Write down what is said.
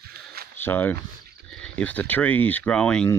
So if the tree's growing